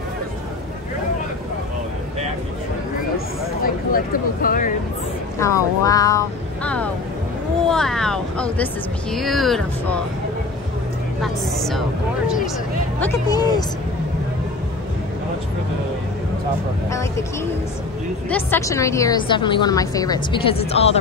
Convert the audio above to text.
Nice, like collectible cards. Oh, wow. Oh, wow. Oh, this is beautiful. That's so gorgeous. Look at these. How much for the top? I like the keys. This section right here is definitely one of my favorites because it's all the